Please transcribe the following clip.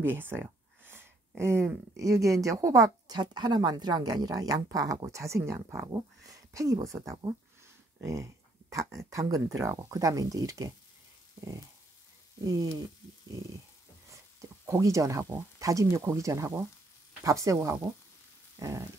준비했어요. 여기에 이제 호박 하나만 들어간 게 아니라 양파하고 자색 양파하고 팽이버섯하고, 예, 당근 들어가고, 그 다음에 이제 이렇게, 예, 이 고기전하고 다짐육 고기전하고 밥새우하고,